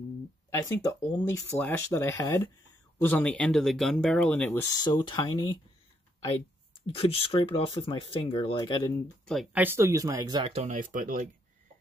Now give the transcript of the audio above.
I think the only flash that I had was on the end of the gun barrel, and it was so tiny, I could scrape it off with my finger. Like, I didn't, like, I still use my X-Acto knife, but, like,